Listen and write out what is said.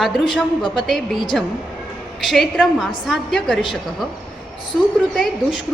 यादृशं वपते बीजं क्षेत्रमासाद्य कर्षकः सुकृते.